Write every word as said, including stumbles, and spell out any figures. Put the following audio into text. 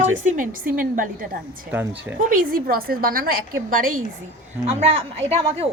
ওই cement cement বালিটা টানছে। টানছে। খুব ইজি প্রসেস বানানো, একেবারে ইজি। আমরা এটা আমাকে।